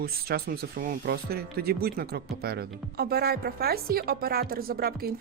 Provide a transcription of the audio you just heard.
У сучасному цифровому просторі? Тоді будь на крок попереду. Обирай професію оператор з обробки.